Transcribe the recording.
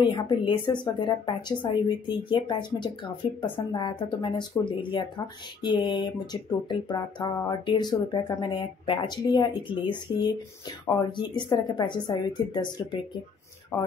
यहाँ पे लेसेस वगैरह पैचेस आई हुई थी। ये पैच मुझे काफ़ी पसंद आया था तो मैंने इसको ले लिया था। ये मुझे टोटल पड़ा था 150 रुपये का। मैंने एक पैच लिया, एक लेस लिए और ये इस तरह के पैचेस आई हुई थी 10 रुपये के। और।